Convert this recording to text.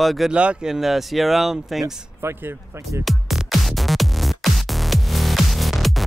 Well, good luck and see you around. Thanks. Yeah, thank you. Thank you.